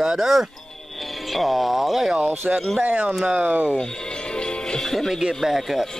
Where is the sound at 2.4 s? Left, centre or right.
Right.